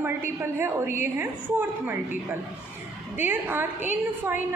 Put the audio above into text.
Multiple है और ये है fourth multiple. There are infinite.